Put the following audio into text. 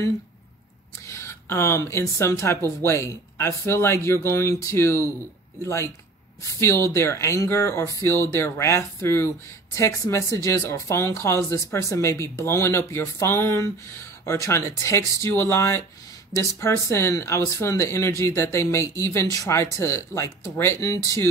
In some type of way. I feel like you're going to like feel their anger or feel their wrath through text messages or phone calls. This person may be blowing up your phone or trying to text you a lot. This person, I was feeling the energy that they may even try to like threaten to